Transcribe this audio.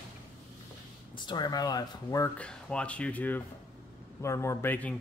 Story of my life. Work, watch YouTube, learn more baking.